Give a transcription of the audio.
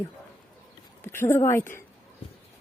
Так що давайте.